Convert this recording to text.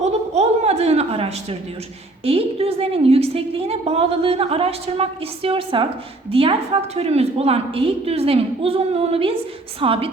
Olup olmadığını araştır diyor. Eğik düzlemin yüksekliğine bağlılığını araştırmak istiyorsak diğer faktörümüz olan eğik düzlemin uzunluğunu biz sabit